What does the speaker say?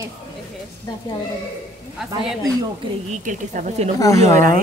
Así es. Y yo creí que el que estaba haciendo Julio era.